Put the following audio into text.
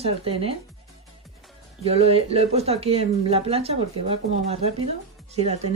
Sartén, ¿eh? Yo lo he puesto aquí en la plancha porque va como más rápido. Si la tenéis.